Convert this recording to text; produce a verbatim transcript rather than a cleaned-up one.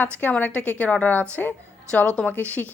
আজকে আমার একটা কেকের অর্ডার আছে, চলো তোমাকে শিখিয়ে।